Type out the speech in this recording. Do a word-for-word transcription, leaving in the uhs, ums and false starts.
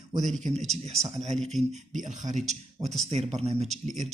وذلك من أجل إحصاء العالقين بالخارج وتسطير برنامج لإرجاع.